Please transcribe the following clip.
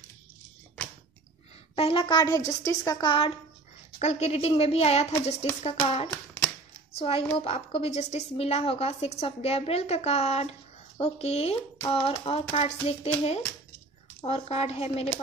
पहला कार्ड है जस्टिस का कार्ड। कल की रीडिंग में भी आया था जस्टिस का card. So I hope आपको भी जस्टिस मिला होगा। सिक्स ऑफ गैब्रियल का कार्ड। ओके, और कार्ड्स देखते हैं। और कार्ड है मेरे पास।